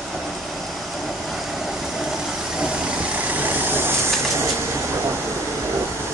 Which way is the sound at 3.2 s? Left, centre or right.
Right.